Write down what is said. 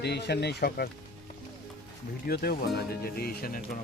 Decision নেই সকাল ভিডিওতেও বলা আছে যে ডিসিশনের কোনো।